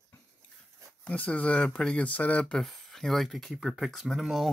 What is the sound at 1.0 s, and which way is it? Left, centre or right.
Speech, left.